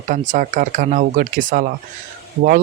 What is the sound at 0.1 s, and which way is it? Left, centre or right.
Speech, right.